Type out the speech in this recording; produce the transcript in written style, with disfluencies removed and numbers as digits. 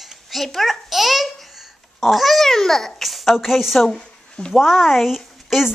Paper and coloring books. Okay, so why is